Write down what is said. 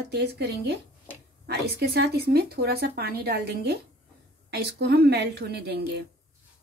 तेज करेंगे और इसके साथ इसमें थोड़ा सा पानी डाल देंगे और इसको हम मेल्ट होने देंगे।